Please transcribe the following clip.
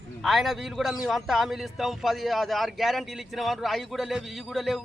ఆయన వీళ్ళు కూడా మేము అంతా హామీలు ఇస్తాం, 6 గ్యారంటీలు ఇచ్చిన వారు అవి కూడా లేవు, ఇవి కూడా లేవు.